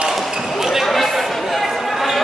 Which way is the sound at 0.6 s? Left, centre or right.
Centre.